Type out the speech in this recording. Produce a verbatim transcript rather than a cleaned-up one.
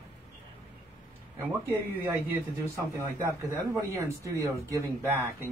And what gave you the idea to do something like that? Because everybody here in studio is giving back, and